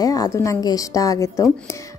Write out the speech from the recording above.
ಅದು ನನಗೆ ಇಷ್ಟ ಆಗಿತ್ತು.